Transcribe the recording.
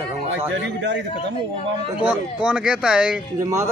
जरी भी डारी तो खत्म हो। कौन कहता है?